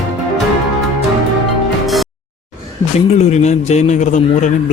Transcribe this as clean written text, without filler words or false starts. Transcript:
ಬೆಂಗಳೂರಿನ ಜಯನಗರದ 3ನೇ.